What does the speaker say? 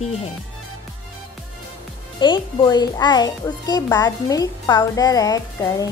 है। एक बॉईल आए उसके बाद milk powder add करें।